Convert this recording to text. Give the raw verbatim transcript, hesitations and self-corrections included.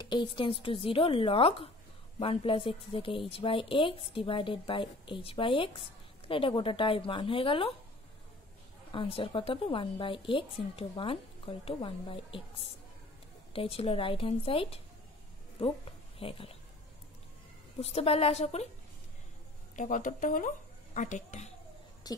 H tends to zero log one plus x থেকে h by x divided by h by x। তাহলে এটা গোটাটাই one হয়ে গেল। Answer কত হবে? One by x into one equal to one by x। এটাই ছিল right hand side, proved হয়ে গেল। বুঝতে পারলে আশা করি। এটা কতটা হলো? আটেরটা। ঠিক।